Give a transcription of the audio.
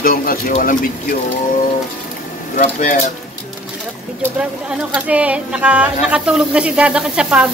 Doon kasi walang videographer. Videographer, ano kasi, nakatulog na si Dada sa pagod.